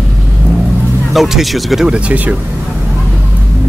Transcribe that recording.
No tissues. I could do with a tissue.